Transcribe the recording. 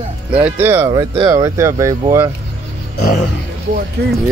Right there, right there, right there, baby boy. Boy, too.